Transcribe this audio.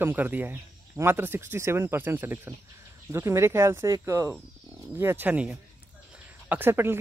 कम कर दिया है, मात्र 67% सिलेक्शन, जो कि मेरे ख्याल से एक ये अच्छा नहीं है। अक्षर पटेल।